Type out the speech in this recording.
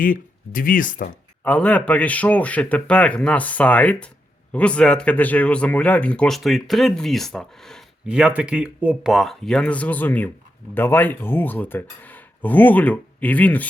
2200. Але перейшовши тепер на сайт Розетка, де ж я його замовляв, він коштує 3200. Я такий: опа, я не зрозумів. Давай гуглити. Гуглю, і він.